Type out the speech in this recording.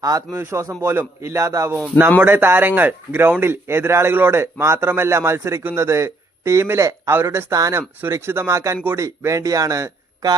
ആത്മവിശ്വാസം പോലും ഇല്ലാതാവും. നമ്മുടെ താരങ്ങൾ ഗ്രൗണ്ടിൽ എതിരാളികളോട് മാത്രമല്ല മത്സരിക്കുന്നത്, ടീമിലെ അവരുടെ സ്ഥാനം സുരക്ഷിതമാക്കാൻ കൂടി വേണ്ടിയാണ്.